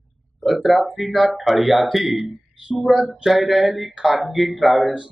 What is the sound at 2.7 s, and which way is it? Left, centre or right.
Speech, centre.